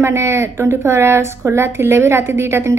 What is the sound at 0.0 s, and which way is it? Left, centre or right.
Speech, right.